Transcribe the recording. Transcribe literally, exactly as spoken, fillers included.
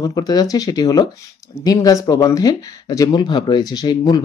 করতে যাচ্ছি সেটি হলো নিম গাছ প্রবন্ধের যে মূল ভাব রয়েছে সেই মূল।